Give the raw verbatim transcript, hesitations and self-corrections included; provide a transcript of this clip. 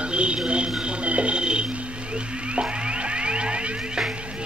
We need to go ahead and perform that activity.